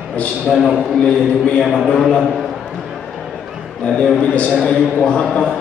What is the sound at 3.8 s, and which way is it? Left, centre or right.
A man's voice, left.